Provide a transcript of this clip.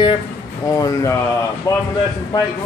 Here on Monoosnoc Pike.